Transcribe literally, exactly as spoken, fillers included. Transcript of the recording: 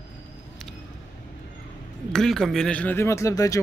Grill combination دې مطلب دا چې.